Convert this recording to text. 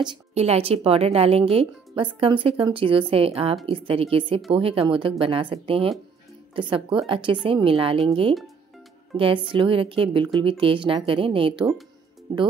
इलायची पाउडर डालेंगे। बस कम से कम चीज़ों से आप इस तरीके से पोहे का मोदक बना सकते हैं। तो सबको अच्छे से मिला लेंगे। गैस स्लो ही रखें, बिल्कुल भी तेज़ ना करें, नहीं तो डो।